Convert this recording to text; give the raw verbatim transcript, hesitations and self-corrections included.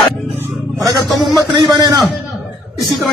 और अगर तुम उम्मत नहीं बने ना, इसी तरह।